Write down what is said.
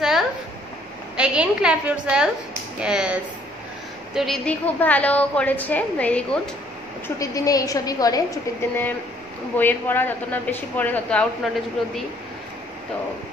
Again clap yourself. Yes. তো ঋদ্ধি খুব ভালো করেছে, ভেরি গুড। ছুটির দিনে এইসবই করে, ছুটির দিনে বইয়ের পড়া যত না বেশি পড়ে তত আউট নলেজগুলো দিই। তো।